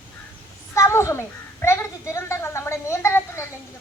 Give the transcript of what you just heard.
സമൂഹമേ, പ്രകൃതി ദുരന്തങ്ങൾ നമ്മുടെ നിയന്ത്രണത്തിലല്ലെങ്കിലും.